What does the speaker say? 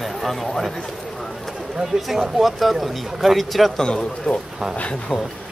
あれです。戦国終わった後に帰りちらっと覗くと、